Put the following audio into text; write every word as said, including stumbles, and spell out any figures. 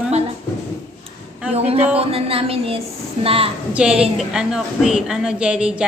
Pala. Yung hapunan namin is na jelly, ano, cream, ano, jelly.